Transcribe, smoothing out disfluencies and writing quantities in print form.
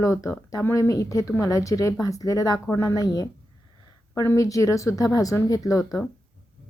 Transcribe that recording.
होतं, त्यामुळे मी इथे तुम्हाला जिरे भाजलेलं दाखवणार नाही आहे, पण मी जिरंसुद्धा भाजून घेतलं होतं.